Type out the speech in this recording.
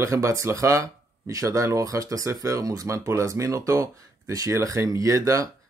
לכם בהצלחה, מי שעדיין לא רכש את הספר מוזמן פה להזמין אותו, כדי שיהיה לכם ידע.